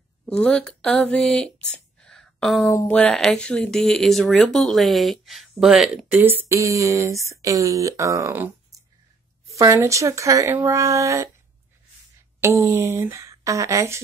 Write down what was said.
Look of it. What I actually did is real bootleg, but this is a furniture curtain rod, and I actually